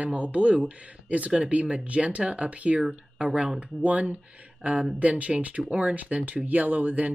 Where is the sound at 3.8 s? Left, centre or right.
Right.